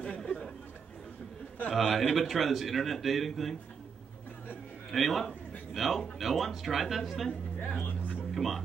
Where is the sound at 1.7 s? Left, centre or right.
Centre.